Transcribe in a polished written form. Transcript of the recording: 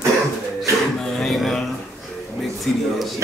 Hey man, hey man. Big TDS.